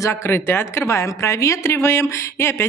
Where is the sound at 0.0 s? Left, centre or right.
Left.